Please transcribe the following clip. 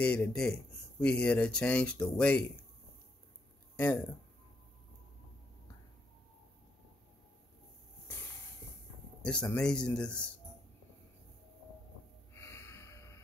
Day to day. We here to change the way. Yeah. It's amazing this.